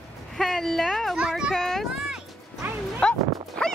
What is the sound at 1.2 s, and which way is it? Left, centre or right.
Speech, centre.